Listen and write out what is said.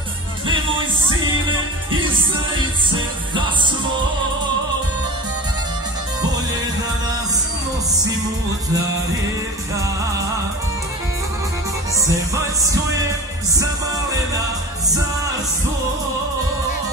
Nemoj sine izdajice da smo, bolje da nas nosi mutna rijeka. Zemaljsko je za malena carstvo.